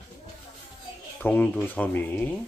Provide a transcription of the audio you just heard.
동두서미.